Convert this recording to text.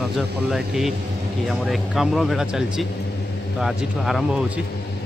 ନଜର ପଡ଼ିଲା ଏଠି କି ଆମର ଏକାମ୍ର ମେଳା ଚାଲିଛି, ତ ଆଜିଠୁ ଆରମ୍ଭ ହେଉଛି।